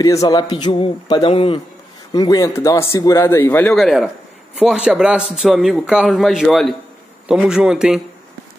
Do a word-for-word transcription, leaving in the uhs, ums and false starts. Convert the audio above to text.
Empresa lá pediu para dar um, um aguenta, dar uma segurada aí. Valeu, galera. Forte abraço de seu amigo Carlos Magioli. Tamo junto, hein?